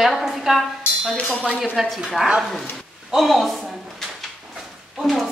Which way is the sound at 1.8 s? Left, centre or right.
Centre.